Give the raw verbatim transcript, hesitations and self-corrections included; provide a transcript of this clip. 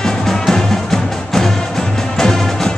(no speech)